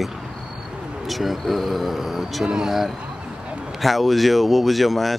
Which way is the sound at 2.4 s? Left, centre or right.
Centre.